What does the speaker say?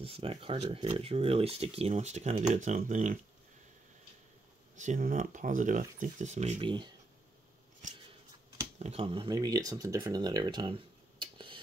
This back harder here is really sticky and wants to kind of do its own thing. See, I'm not positive. I think this may be uncommon. Maybe get something different than that every time.